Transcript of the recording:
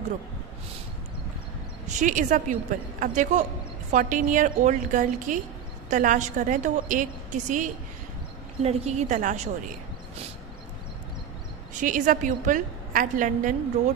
Group. She is a pupil. अब देखो 14 year old girl की तलाश कर रहे हैं, तो वो एक किसी लड़की की तलाश हो रही है। She is a pupil at London Road.